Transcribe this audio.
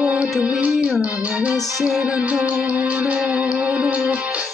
What we are gonna say no, no, no.